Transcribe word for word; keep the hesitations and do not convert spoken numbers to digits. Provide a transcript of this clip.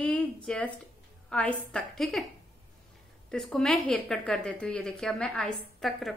Just ice तक, ठीक है। तो इसको मैं हेयर कट कर देती हूँ। ये देखिए अब मैं आइस तक रख।